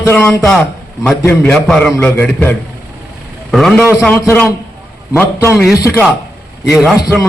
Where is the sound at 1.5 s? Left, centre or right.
Centre.